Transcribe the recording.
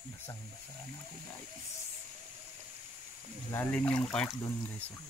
Basang-basa na ako, guys. Lalim yung part doon, guys. Oh.